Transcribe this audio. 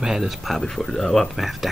Had this pie before. I have to.